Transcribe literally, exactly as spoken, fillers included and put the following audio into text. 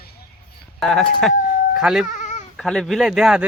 খালি খালি বিলাই দেখা।